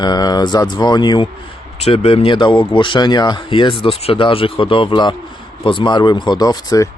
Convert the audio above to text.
Zadzwonił, czy bym nie dał ogłoszenia. Jest do sprzedaży hodowla po zmarłym hodowcy.